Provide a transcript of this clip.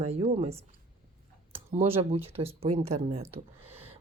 Знайомець, може бути, хтось по інтернету.